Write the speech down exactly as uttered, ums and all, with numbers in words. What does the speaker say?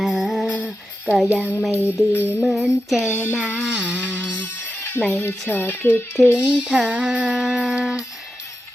ก็ยังไม่ดีเหมือนเจอหน้า ไม่ชอบคิดถึงเธอ